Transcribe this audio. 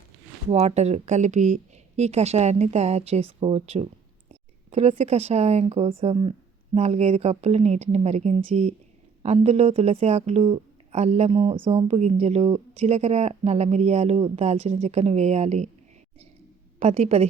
Water కలిపి ఈ కషాయాన్ని తయారు చేసుకోవచ్చు. తులసి కషాయం కోసం 4-5 కప్పుల నీటిని మరిగించి అందులో తులసి ఆకులు, అల్లము, సోంపు గింజలు, జీలకర్ర, నల్ల మిరియాలు, దాల్చిన చెక్కను వేయాలి. 10-15.